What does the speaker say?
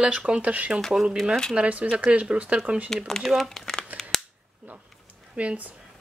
Leszką też się polubimy. Na razie sobie zakryję, żeby lusterko mi się nie brudziło. No, więc.